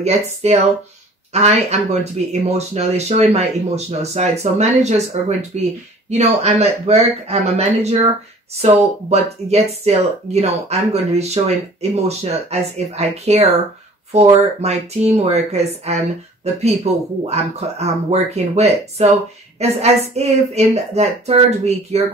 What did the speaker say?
Yet still, I am going to be emotionally showing my emotional side. So managers are going to be, you know, I'm at work, I'm a manager. So, but yet still, you know, I'm going to be showing emotional as if I care for my team workers and the people who I'm working with. So it's as if in that third week, you're